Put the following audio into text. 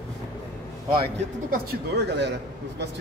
Ó, aqui é tudo bastidor, galera. Os bastidores.